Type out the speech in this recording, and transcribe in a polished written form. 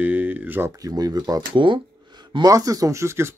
Żabki w moim wypadku. Masy są wszystkie.